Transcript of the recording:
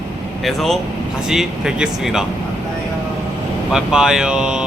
에서 다시 뵙겠습니다. 빠이빠이요.